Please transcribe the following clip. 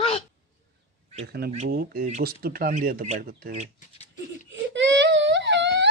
এখানে বুক, এই গোস্ত টান দিয়ে তো বাইর করতে হবে।